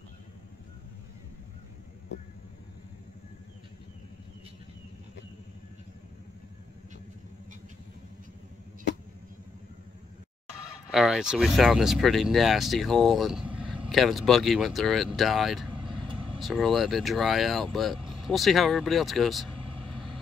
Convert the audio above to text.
All right, so we found this pretty nasty hole, and Kevin's buggy went through it and died. So we're letting it dry out, but we'll see how everybody else goes.